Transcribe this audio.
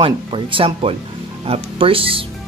For example, first